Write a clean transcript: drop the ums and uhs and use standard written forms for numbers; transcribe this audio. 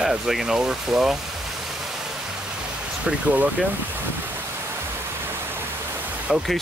Yeah, it's like an overflow. It's pretty cool looking. Okay,